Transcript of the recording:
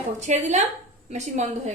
ছেড়ে দিলাম, মেশিন বন্ধ হয়ে।